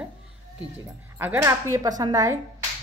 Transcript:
कीजिएगा। अगर आपको ये पसंद आए।